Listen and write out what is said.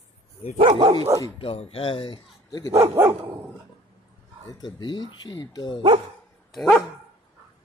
It's a big sheepdog. Hey, look at that sheepdog. It's a big sheepdog. Damn.